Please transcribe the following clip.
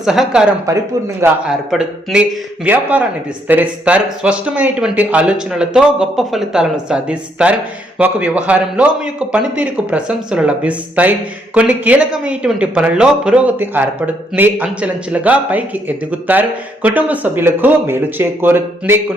సహకారం పరిపూర్ణంగా ఏర్పడుతుంది. వ్యాపారాన్ని విస్తరిస్తారు. స్పష్టమైనటువంటి ఆలోచనలతో గొప్ప ఫలితాలను సాధిస్తారు. ఒక వ్యవహారంలో మీ యొక్క పనితీరుకు ప్రశంసలు లభిస్తాయి. కొన్ని కీలకమైనటువంటి పనుల్లో పురోగతి ఏర్పడుతుంది. అంచెలంచెలుగా పైకి ఎదుగుతారు. కుటుంబ సభ్యులకు మేలు చేకూరుతుంది.